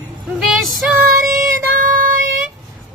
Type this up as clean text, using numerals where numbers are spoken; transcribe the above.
বিশ্ব হৃদয়ে।